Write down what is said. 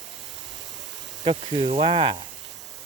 ก็คือว่า